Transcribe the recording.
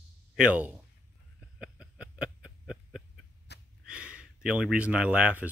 Hill. The only reason I laugh is